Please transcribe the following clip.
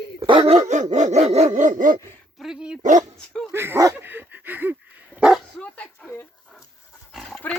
Привіт! Що таке?